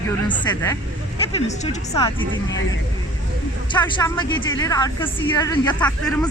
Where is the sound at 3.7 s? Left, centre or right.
Centre.